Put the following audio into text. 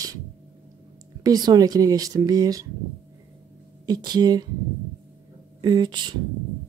Bir sonrakine geçtim. 1, 2, 3.